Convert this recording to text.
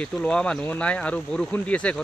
যিহেতু লোৱা মানুহো নাই আৰু বৰষুণ দি আছে।